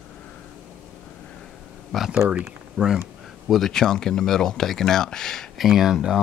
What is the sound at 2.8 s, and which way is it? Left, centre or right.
Speech, right.